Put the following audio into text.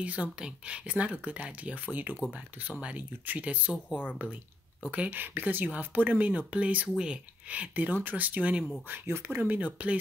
You something. It's not a good idea for you to go back to somebody you treated so horribly, okay? Because you have put them in a place where they don't trust you anymore. You've put them in a place.